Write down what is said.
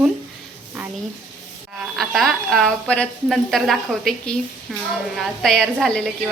आणि आता परत नंतर दाखवते की तयार झालेलं किंवा.